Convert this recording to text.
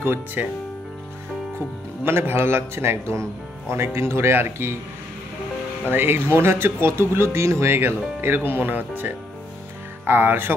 করছে। খুব মানে ভালো লাগছে না একদম, অনেক দিন ধরে আর কি, মানে এই মনে হচ্ছে কতগুলো দিন হয়ে গেল এরকম মনে হচ্ছে। আর।